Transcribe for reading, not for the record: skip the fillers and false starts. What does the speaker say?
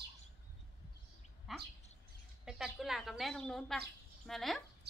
ไปตัดกุหลาบกับแม่ตรงนู้นปะมาแล้ว